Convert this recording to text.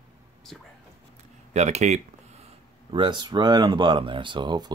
Yeah, the cape rests right on the bottom there, so hopefully.